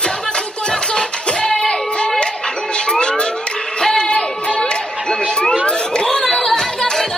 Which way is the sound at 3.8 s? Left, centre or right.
Left.